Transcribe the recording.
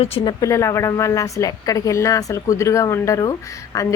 చిన్నపిల్లలు అవ్వడం వల్ల అసలు ఎక్కడికి వెళ్ళినా అసలు కుదురుగా ఉండరు.